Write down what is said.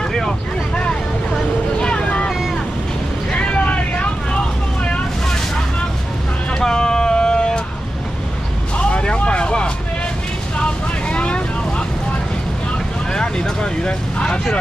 6。这个啊，200好不好？哎呀，你那个鱼呢？拿去了。